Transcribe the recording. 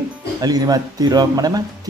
अलिकति माथि रफ माने माथि।